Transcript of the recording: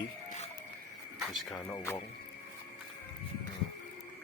Wis gak ono wong.